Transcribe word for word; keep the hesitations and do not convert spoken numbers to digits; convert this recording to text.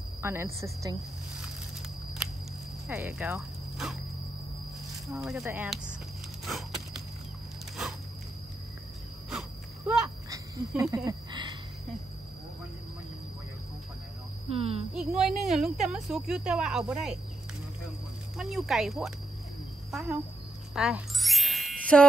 On insisting. There you go. Oh, look at the ants. Hmm. อีกหน่วยหนึงอะลุงแต่มันสุกอยู่แต่ว่าเอาบ่ได้ มันอยู่ไกลโพดไปเฮา Bye. So.